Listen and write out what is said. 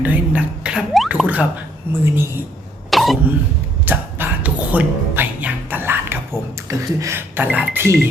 ด้วยนะครับ ทุกคนครับ มื้อนี้ผมจะพาทุกคนไปย่างตลาดครับผม ก็คือตลาดที่